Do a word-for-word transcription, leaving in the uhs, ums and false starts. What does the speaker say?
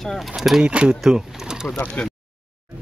three two two. Production.